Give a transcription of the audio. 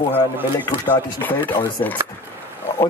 Vorher einem elektrostatischen Feld aussetzt. Und